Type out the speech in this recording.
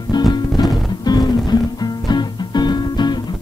(no speech)